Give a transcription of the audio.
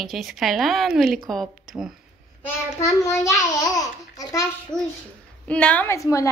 Gente, a Sky lá no helicóptero. É pra molhar ela, ela tá suja. Não, mas molhar.